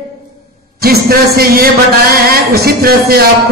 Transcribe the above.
जिस तरह से ये बनाए हैं उसी तरह से आपको।